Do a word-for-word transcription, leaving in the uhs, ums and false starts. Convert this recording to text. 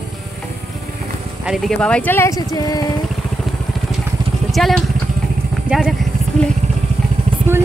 আর এদিকে বাবাই চলে এসেছে। তো চলো যাওয়া যাক স্কুলে। স্কুল।